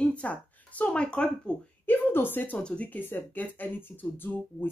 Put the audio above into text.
Intact. So my correct people, even though say Tonto Dikeh sef get anything to do with